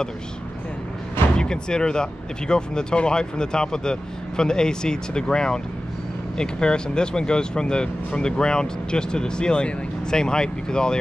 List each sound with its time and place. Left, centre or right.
1.3 s speech: centre